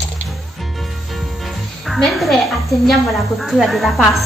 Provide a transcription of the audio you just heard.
Mentre attendiamo la cottura della pasta,